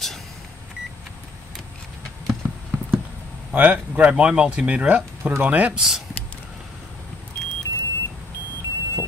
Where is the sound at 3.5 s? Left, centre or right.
Right.